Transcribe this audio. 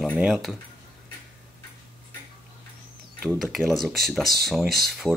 Todas aquelas oxidações foram.